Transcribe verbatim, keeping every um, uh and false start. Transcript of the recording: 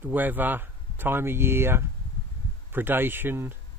The weather, time of year, predation.